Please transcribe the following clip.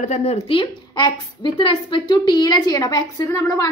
തന്നെ നിർത്തി. X with respect to ടിയിലാണ് ചെയ്യണം. അപ്പൊ എക്സിന് നമ്മൾ